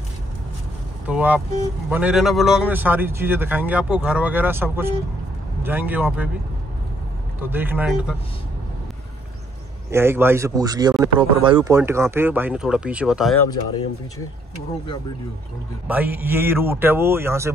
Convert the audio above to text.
तो आप बने रहना ब्लॉग में, सारी चीज़ें दिखाएंगे आपको, घर वगैरह सब कुछ जाएंगे वहाँ पे भी, तो देखना एंड तक। यहाँ एक भाई से पूछ लिया हमने प्रॉपर, भाई वो पॉइंट कहाँ पे है? भाई ने थोड़ा पीछे बताया, अब जा रहे हैं हम पीछे। रोक गया वीडियो थोड़ी देर। भाई यही रूट है वो, यहाँ से।